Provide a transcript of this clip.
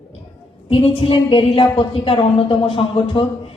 তিনি ছিলেন গেরিলা পত্রিকার অন্যতম সংগঠক।